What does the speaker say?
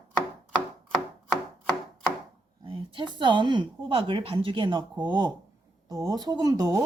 채 썬 호박을 반죽에 넣고 또 소금도.